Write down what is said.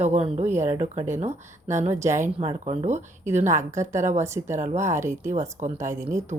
ತೊಗೊಂಡು ಎರಡು ಕಡೆಯೂ ನಾನು ಜಾಯಿಂಟ್ ಮಾಡಿಕೊಂಡು ಇದನ್ನು ಹಗ್ಗ ಥರ ಹೊಸಿತಾರಲ್ವ, ಆ ರೀತಿ ಹೊಸ್ಕೊತಾ ಇದ್ದೀನಿ.